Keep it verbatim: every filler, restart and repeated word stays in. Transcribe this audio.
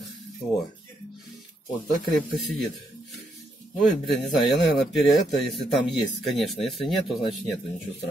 Вот. Вот так крепко сидит. Ну и, блин, не знаю, я, наверное, пере это, если там есть, конечно. Если нет, то значит нету, ничего страшного.